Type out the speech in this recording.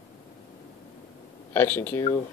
Action cue.